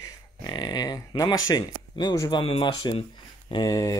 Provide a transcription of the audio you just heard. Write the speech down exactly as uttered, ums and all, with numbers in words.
E, na maszynie. My używamy maszyn e,